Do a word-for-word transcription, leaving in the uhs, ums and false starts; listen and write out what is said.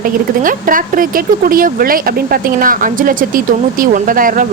இருக்குதுங்க. டிராக்டர் கேட்கக்கூடிய விலை அப்படின்னு பார்த்தீங்கன்னா அஞ்சு லட்சத்தி தொண்ணூற்றி ஒன்பதாயிரம் ரூபாய்.